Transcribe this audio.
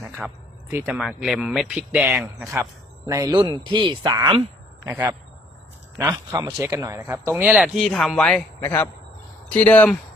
นะครับ ที่จะมาเล็มเม็ดพริกแดงนะครับ ในรุ่นที่3นะครับ นะเข้ามาเช็คกันหน่อยนะครับ ตรงนี้แหละที่ทำไว้นะครับ ที่เดิม